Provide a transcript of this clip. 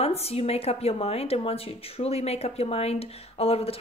Once you make up your mind, and once you truly make up your mind, a lot of the